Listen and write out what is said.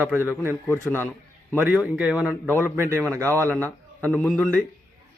ప్రజలకు నేను కోరుచున్నాను. మరియు ఇంకా ఏమైనా డెవలప్మెంట్ ఏమైనా కావాలన్నా నన్ను ముందుండి.